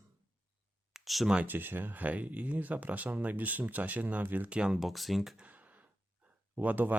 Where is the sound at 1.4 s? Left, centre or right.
Right.